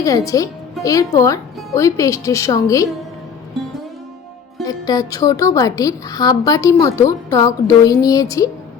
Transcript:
গেছে। এরপর ওই পেস্টের সঙ্গেই একটা ছোট বাটির হাফ বাটি মতো টক দই নিয়েছি।